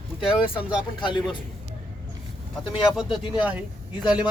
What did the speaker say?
मग त्यावेळेस समजा आपण खाली बसलो. आता मी या पद्धतीने आहे, ही झाली.